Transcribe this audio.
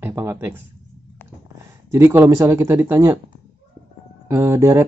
E pangkat X. Jadi kalau misalnya kita ditanya deret